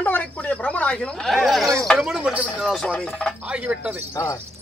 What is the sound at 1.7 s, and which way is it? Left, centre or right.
Speech, centre.